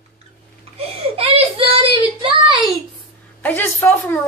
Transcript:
And it's not even night! I just fell from a